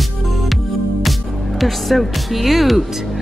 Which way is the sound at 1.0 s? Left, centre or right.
Centre.